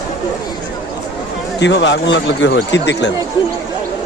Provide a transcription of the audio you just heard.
কিভাবে আগুন লাগলো, কিভাবে কি দেখলেন?